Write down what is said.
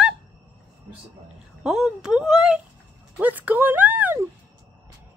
Oh boy, what's going on?